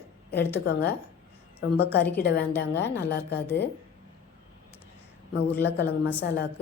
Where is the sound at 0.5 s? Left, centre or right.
Left.